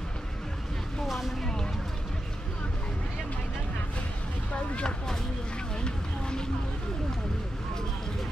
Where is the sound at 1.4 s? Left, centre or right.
Centre.